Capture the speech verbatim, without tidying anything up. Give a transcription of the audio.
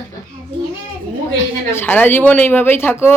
সারা জীবন এইভাবেই থাকো।